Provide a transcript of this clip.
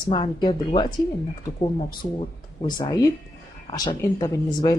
بتسمعني كده دلوقتي انك تكون مبسوط وسعيد، عشان انت بالنسبة.